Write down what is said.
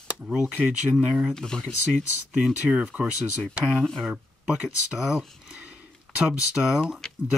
Roll cage in there, the bucket seats. The interior, of course, is a pan or bucket style, tub style.